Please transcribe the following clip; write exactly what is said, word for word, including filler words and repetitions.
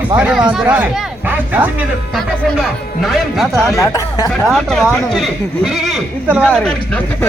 బాగా వాంతిరా? పాస్టర్స్ మీద తప్పకుండా న్యాయం నాట, నాట, నాట వాను. తిరిగి ఇత్తల వారి.